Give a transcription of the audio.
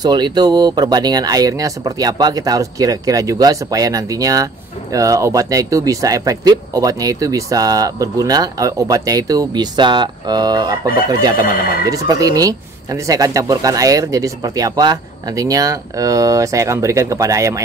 Itu perbandingan airnya seperti apa kita harus kira-kira juga supaya nantinya obatnya itu bisa efektif, obatnya itu bisa berguna, obatnya itu bisa bekerja teman-teman. Jadi seperti ini, nanti saya akan campurkan air, jadi seperti apa nantinya saya akan berikan kepada ayam.